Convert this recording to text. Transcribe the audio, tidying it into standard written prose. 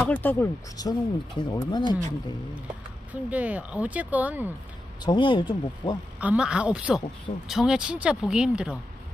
따글따글 굳혀놓으면 걔는 얼마나 이쁜데. 근데 어쨌건 정야 요즘 못 봐. 아마 없어. 없어. 정야 진짜 보기 힘들어.